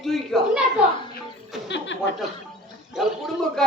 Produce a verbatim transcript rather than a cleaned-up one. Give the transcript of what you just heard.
தூக்கிக்கோ. என் குடும்ப.